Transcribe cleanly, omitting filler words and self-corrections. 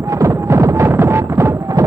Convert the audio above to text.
(no speech)